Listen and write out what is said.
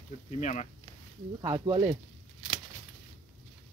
ชุดพรีเมียมอะ ขาวจั๊วเลย